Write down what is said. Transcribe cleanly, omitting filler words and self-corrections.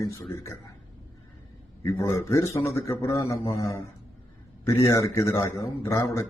சொல்லியிருக்காங்க. இவ்வளவு பேர் சொன்னதுக்கு அப்புறம் நம்ம பெரியாருக்கு எதிராகவும் திராவிட